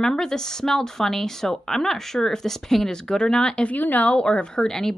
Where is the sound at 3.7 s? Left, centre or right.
Left.